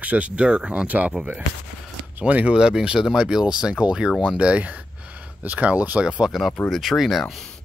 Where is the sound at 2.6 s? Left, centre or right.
Centre; by 6.0 s right.